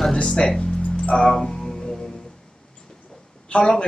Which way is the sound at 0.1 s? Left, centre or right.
Centre.